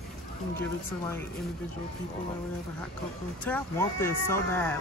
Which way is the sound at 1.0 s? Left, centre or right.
Centre.